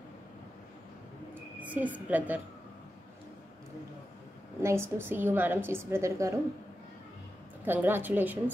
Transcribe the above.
Sis brother, nice to see you madam. Sis brother గారు, congratulations.